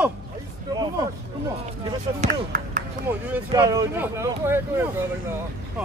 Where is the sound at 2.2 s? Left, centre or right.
Right.